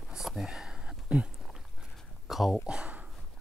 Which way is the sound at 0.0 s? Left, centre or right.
Centre.